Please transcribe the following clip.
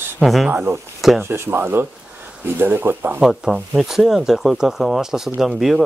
מעלות, 6 מעלות, וידלק עוד פעם. עוד פעם. מצוין, אתה יכול ככה ממש לעשות גם בירה.